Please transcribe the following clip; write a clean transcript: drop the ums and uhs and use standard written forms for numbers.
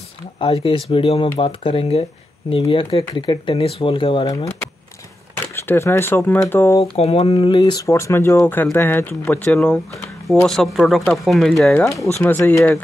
आज के इस वीडियो में बात करेंगे निविया के cricket tennis ball के बारे में। स्टेशनरी शॉप में तो कॉमनली स्पोर्ट्स में जो खेलते हैं बच्चे लोग, वो सब प्रोडक्ट आपको मिल जाएगा। उसमें से ये एक।